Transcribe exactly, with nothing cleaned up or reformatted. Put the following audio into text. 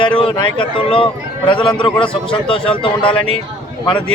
గారు నాయకత్వంలో ప్రజలందరూ కూడా సుఖ సంతోషాలతో ఉండాలని మన.